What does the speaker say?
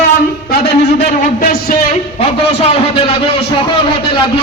তাদের নিজেদের উদ্দেশ্যে অগ্রসর হতে লাগলো, সফল হতে লাগলো।